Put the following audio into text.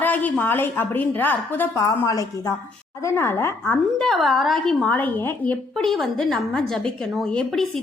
வாராகி மாலை அப்படின்ற அற்புத பாமாலைக்கு தான். அதனால் அந்த வாராகி மாலையை எப்படி வந்து நம்ம ஜபிக்கணும், எப்படி